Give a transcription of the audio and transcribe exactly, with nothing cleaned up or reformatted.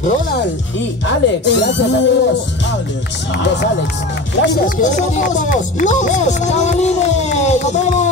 Ronald y Alex. Gracias, amigos. Alex. Los Alex. Gracias, que Dios bendiga a todos. Los Cabalines. Nos vemos.